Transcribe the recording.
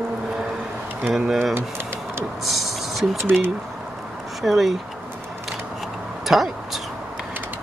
And it seems to be fairly tight.